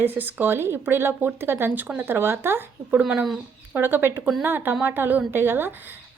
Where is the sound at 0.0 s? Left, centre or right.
Right.